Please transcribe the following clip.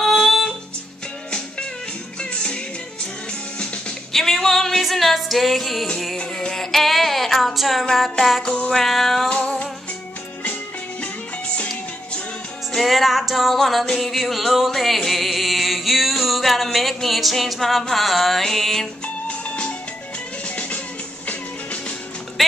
Give me one reason to stay here, and I'll turn right back around. Said I don't wanna leave you lonely. You gotta make me change my mind.